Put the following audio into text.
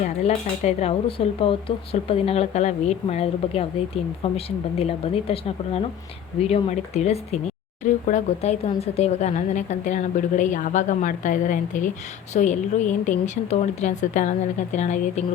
ಯಾರೆಲ್ಲ ಕಾಯ್ತಾ ಇದ್ರೆ ಅವರು ಸ್ವಲ್ಪ ಹೊತ್ತು, ಸ್ವಲ್ಪ ದಿನಗಳ ಕಾಲ ವೇಟ್ ಮಾಡೋದ್ರ ಬಗ್ಗೆ ಯಾವುದೇ ರೀತಿ ಇನ್ಫಾರ್ಮೇಷನ್ ಬಂದಿಲ್ಲ. ಬಂದಿದ ತಕ್ಷಣ ಕೂಡ ನಾನು ವೀಡಿಯೋ ಮಾಡಿ ತಿಳಿಸ್ತೀನಿ. ಎಲ್ರಿಗೂ ಕೂಡ ಗೊತ್ತಾಯಿತು ಅನಿಸುತ್ತೆ ಇವಾಗ 11ನೇ ಕಂತಿನ ಹಣ ಬಿಡುಗಡೆ ಯಾವಾಗ ಮಾಡ್ತಾ ಇದ್ದಾರೆ ಅಂತೇಳಿ. ಸೊ ಎಲ್ಲರೂ ಏನು ಟೆನ್ಷನ್ ತೊಗೊಂಡಿದ್ರಿ ಅನಿಸುತ್ತೆ, 11ನೇ ಕಂತಿನ ಹಣ ಇದೇ ತಿಂಗಳು.